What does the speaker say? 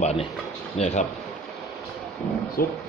บาดนี้ เนี่ยครับ สุก